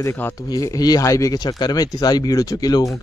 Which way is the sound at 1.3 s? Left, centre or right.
Left.